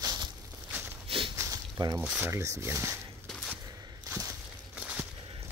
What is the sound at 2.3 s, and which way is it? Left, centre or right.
Speech, right.